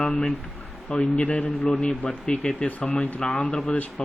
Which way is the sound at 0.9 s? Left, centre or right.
Left.